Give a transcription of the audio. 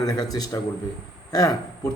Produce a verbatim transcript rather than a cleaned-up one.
রাখার চেষ্টা করবে। হ্যাঁ।